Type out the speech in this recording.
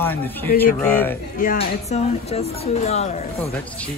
In the future, Pretty good. Right? Yeah, it's only just $2. Oh, that's cheap.